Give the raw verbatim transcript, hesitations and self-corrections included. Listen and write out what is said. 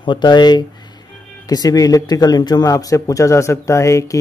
होता है। किसी भी इलेक्ट्रिकल इंटरव्यू में आपसे पूछा जा सकता है कि।